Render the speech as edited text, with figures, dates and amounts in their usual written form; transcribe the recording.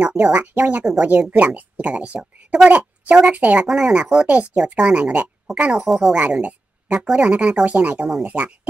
の量は 450g です。いかがでしょう。ところで、小学生はこのような方程式を使わないので、他の方法があるんです。学校ではなかなか教えないと思うんですが、